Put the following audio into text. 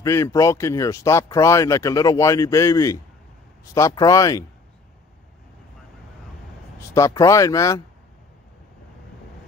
Being broken here. Stop crying like a little whiny baby. Stop crying. Stop crying, man.